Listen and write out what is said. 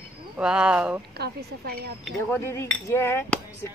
वाह, काफी सफाई आपकी। देखो दीदी, ये है।